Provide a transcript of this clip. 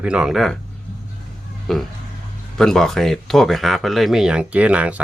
พี่น้องเด้อ เพิ่นบอกให้โทรไปหาเพิ่นเลยมีหยังเจ๊นาง